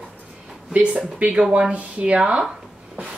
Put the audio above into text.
This bigger one here.